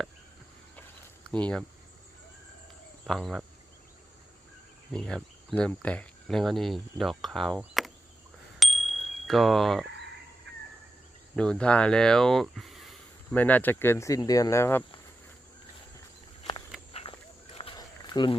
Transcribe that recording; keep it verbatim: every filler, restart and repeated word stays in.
นี่ครับ ปังครับ นี่ครับ เริ่มแตกแล้วก็นี่ดอกขาว ก็ ดูท่าแล้ว ไม่น่าจะเกินสิ้นเดือนแล้วครับ รุ่น